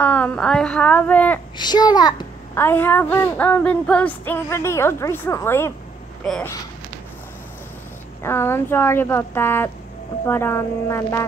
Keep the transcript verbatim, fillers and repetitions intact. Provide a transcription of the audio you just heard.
Um, I haven't. Shut up. I haven't um, been posting videos recently. Um, I'm sorry about that, but um, I'm back.